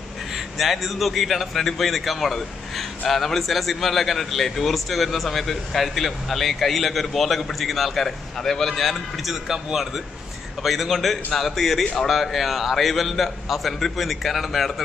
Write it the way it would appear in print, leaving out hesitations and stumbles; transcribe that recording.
ഞാൻ ഇത് നോക്കിയിട്ടാണ് ഫ്രണ്ടിൽ പോയി നിൽക്കാൻ പോണത്. നമ്മൾ ചില സിനിമകളിലൊക്കെ കണ്ടിട്ടില്ലേ, ടൂറിസ്റ്റ് വരുന്ന സമയത്ത് കഴുത്തിലും അല്ലെങ്കിൽ കയ്യിലൊക്കെ ഒരു ബോർഡൊക്കെ പിടിച്ചിരിക്കുന്ന ആൾക്കാരെ, അതേപോലെ ഞാനും പിടിച്ച് നിൽക്കാൻ പോവാണിത്. അപ്പോൾ ഇതും കൊണ്ട് അകത്ത് കയറി അവിടെ അറൈവലിന്റെ ആ ഫ്രണ്ടിൽ പോയി നിൽക്കാനാണ് മാഡത്തിന്.